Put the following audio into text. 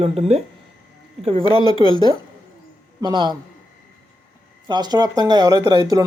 ఉంటుంది. ఇక వివరాల్లోకి వెళ్తే మన రాష్ట్ర వ్యాప్తంగా ఎవరైతే రైతులు